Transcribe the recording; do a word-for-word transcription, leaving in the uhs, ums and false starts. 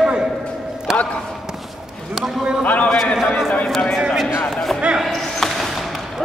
Tac. Ah, no, bien, está bien, está bien, está bien, está bien, está bien.